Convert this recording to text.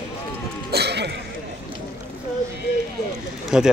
هذه.